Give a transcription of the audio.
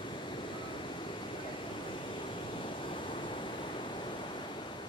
(no speech)